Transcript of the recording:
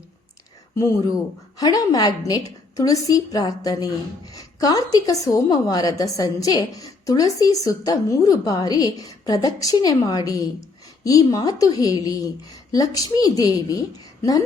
3. ಹಣ ಮ್ಯಾಗ್ನೆಟ್ ತುಳಸಿ ಪ್ರಾರ್ಥನೆ. ಕಾರ್ತಿಕ ಸೋಮವಾರದ ಸಂಜೆ ತುಳಸಿ ಸುತ್ತ 3 ಬಾರಿ ಪ್ರದಕ್ಷಿಣೆ ಮಾಡಿ. ಈ ಮಾತು ಹೇಳಿ: ಲಕ್ಷ್ಮೀದೇವಿ ನನ್ನ.